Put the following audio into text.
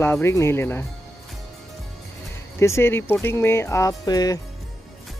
Flowering नहीं लेना है। जैसे रिपोर्टिंग में आप।